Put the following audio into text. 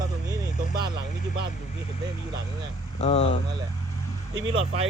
ตรงนี้นี่ตรงบ้านหลังนี้ที่บ้านอยู่ที่เห็นได้มีอยู่หลังนึงไง เออ ตรงนั้นแหละ ที่มีหลอดไฟ